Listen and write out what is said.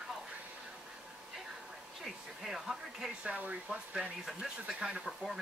Jeez, you pay 100K salary plus bennies, and this is the kind of performance.